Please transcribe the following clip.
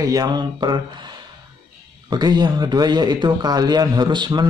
Yang kedua yaitu kalian harus